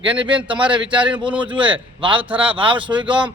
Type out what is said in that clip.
ગેનીબેન, તમારે વિચારીને બોલવું જોઈએ. વાવ થરા, વાવ સુઈગામ.